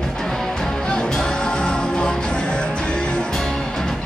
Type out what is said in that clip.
I want candy.